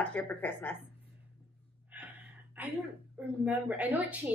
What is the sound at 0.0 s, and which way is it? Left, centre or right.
Speech, centre.